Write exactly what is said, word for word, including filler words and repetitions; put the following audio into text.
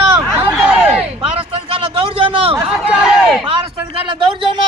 Forest అధికారుల దౌర్జన్యం, forest అధికారుల దౌర్జన్యం.